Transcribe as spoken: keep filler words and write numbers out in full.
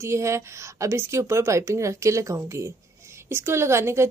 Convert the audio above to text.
दी है। अब इसके ऊपर पाइपिंग रख के लगाऊंगी। इसको लगाने का।